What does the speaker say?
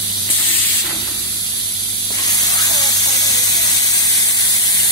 让我调整一下。